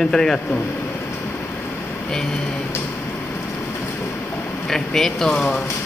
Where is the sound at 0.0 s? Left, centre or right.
Centre.